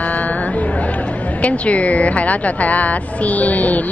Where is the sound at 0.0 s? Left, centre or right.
Left.